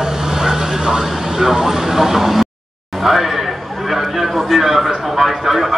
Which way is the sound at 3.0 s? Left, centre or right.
Centre.